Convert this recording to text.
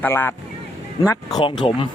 ตลาด นัดคลองถม